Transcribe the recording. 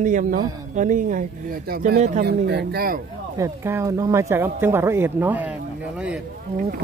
เนียมเนาะเออนี่ไง เรือเจ้า เจ้าแม่ธรรมเนียม 89 89เนาะมาจากจังหวัดร้อยเอ็ดเนาะ เรือร้อยเอ็ด โอ้